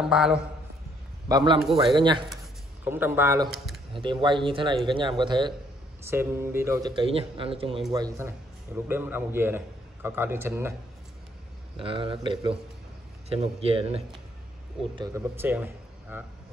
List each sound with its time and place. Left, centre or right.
0.0 s a man's voice: centre
1.3 s speech: centre
3.9 s speech: centre
11.8 s speech: centre
15.0 s a man's voice: centre